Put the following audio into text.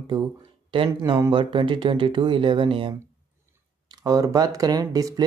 To 10 November 2022 11 AM। और बात करें डिस्प्ले।